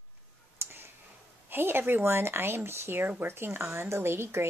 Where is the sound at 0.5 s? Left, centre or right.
Right.